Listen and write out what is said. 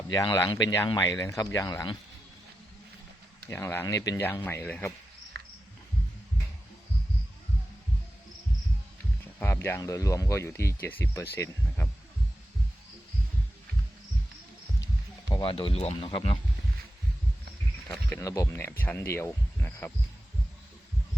ยางหลังเป็นยางใหม่เลยนะครับ ยางหลัง ยางหลังนี่เป็นยางใหม่เลยครับ สภาพยางโดยรวมก็อยู่ที่ 70%นะครับ เพราะว่าโดยรวมนะครับเนาะ ครับเป็นระบบแหนบชั้นเดียวนะครับ